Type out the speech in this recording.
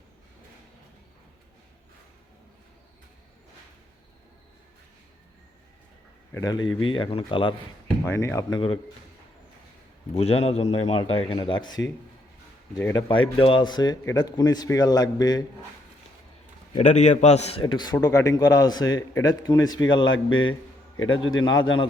এটা হলো ইবি, এখন কালার হয়নি। আপনাদের বোঝানোর জন্য এই মালটা এখানে রাখছি যে এটা পাইপ দেওয়া আছে, এটা কোন স্পিকার লাগবে, এটার ইয়ার পাস একটু ছোটো কাটিং করা আছে, এটা কোন স্পিকার লাগবে, এটা যদি না জানা।